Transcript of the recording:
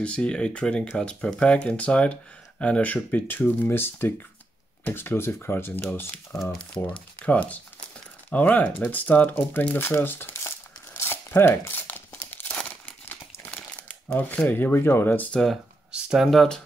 You see 8 trading cards per pack inside, and there should be 2 Mystic exclusive cards in those 4 cards. All right, let's start opening the first pack. Okay, here we go. That's the standard.